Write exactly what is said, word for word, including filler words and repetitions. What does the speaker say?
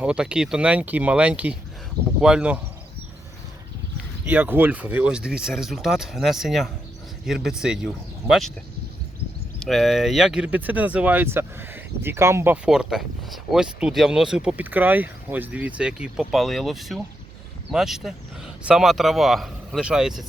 Отакий тоненький, маленький, буквально як гольфовий. Ось дивіться результат внесення гербіцидів. Бачите? Е, як гербіциди називаються? Дікамба Форте. Ось тут я вносив попід край. Ось дивіться, який попалило всю. Бачите? Сама трава лишається.